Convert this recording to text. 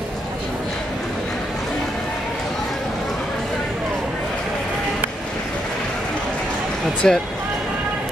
That's it.